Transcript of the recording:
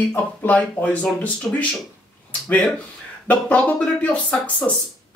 Apply Poisson distribution, where the probability of success